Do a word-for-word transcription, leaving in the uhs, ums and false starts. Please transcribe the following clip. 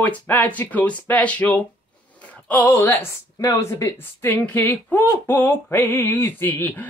It's magical special. Oh, that smells a bit stinky. Ooh, ooh, crazy.